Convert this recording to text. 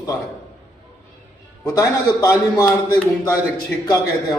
होता है ना जो ताली मारते घूमता है, देख छेक्का कहते हैं।